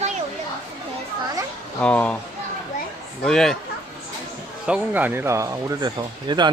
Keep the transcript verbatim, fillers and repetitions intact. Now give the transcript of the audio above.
방에 올려놨어, 계획서는? 어. 왜? 너얘 썩은 거 아니라 오래돼서. 얘들 안.